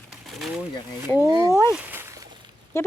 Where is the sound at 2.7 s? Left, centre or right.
Left.